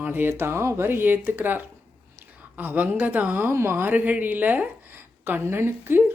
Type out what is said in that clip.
மாலையை தான் அவர் ஏற்றுக்கிறார். அவங்க தான் மார்கழியில் கண்ணனுக்கு.